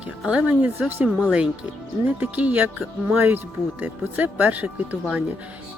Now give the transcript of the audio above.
Але вони зовсім маленькі, не такі, як мають бути, бо це перше квітування.